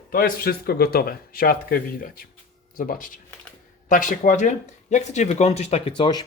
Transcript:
To jest wszystko gotowe. Siatkę widać. Zobaczcie. Tak się kładzie. Jak chcecie wykończyć takie coś,